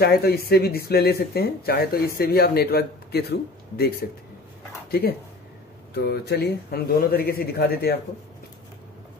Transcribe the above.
चाहे तो इससे भी डिस्प्ले ले सकते हैं, चाहे तो इससे भी आप नेटवर्क के थ्रू देख सकते हैं, ठीक है। तो चलिए हम दोनों तरीके से दिखा देते हैं आपको।